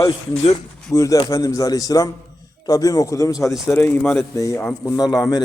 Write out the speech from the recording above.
Üstündür buyurdu Efendimiz Aleyhisselam. Rabbim okuduğumuz hadislere iman etmeyi, bunlarla amel